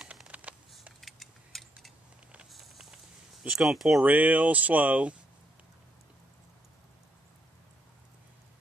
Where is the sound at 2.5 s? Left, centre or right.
Centre.